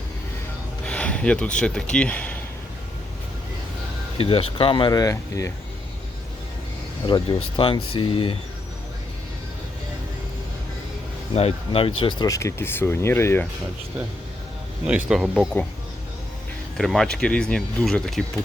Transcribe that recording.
Є тут ще такі і даш-камери, і радіостанції. Навіть щось трошки якісь сувеніри є, бачите. Ну і з того боку тримачки різні, дуже такі.